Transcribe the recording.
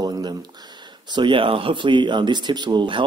them. So yeah, hopefully these tips will help.